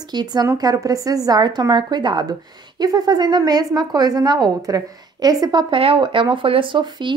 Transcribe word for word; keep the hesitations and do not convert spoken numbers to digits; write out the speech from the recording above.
Kits, eu não quero precisar tomar cuidado. E fui fazendo a mesma coisa na outra. Esse papel é uma folha Sophie.